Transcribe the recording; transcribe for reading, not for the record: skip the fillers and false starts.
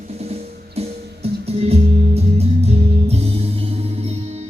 (no speech)